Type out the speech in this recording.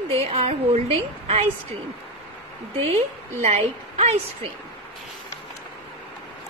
They are holding ice cream. They like ice cream.